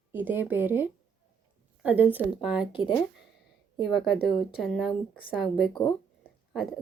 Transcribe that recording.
ಇದೇ ಬೇರೆ. ಅದನ್ನು ಸ್ವಲ್ಪ ಹಾಕಿದೆ. ಇವಾಗ ಅದು ಚೆನ್ನಾಗಿ ಮಿಕ್ಸ್ ಆಗಬೇಕು. ಅದು.